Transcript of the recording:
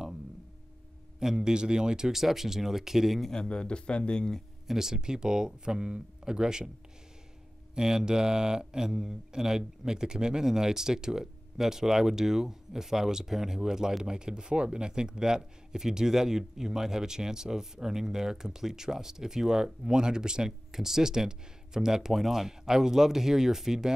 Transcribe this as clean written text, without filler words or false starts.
And these are the only two exceptions, the kidding and the defending innocent people from aggression. And I'd make the commitment and then I'd stick to it. That's what I would do if I was a parent who had lied to my kid before. And I think that if you do that, you might have a chance of earning their complete trust if you are 100% consistent from that point on. I would love to hear your feedback.